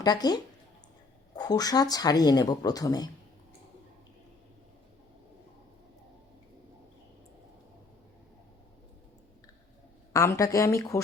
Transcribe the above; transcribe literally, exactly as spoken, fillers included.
আমটাকে খোসা ছাড়িয়ে নেব প্রথমে। আমটাকে আমি খোসা।